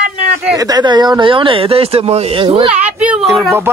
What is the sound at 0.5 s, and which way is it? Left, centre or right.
Speech, centre.